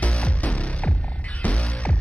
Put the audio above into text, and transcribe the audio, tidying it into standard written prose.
(no speech)